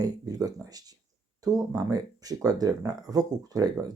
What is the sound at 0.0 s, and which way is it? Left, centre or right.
Speech, right.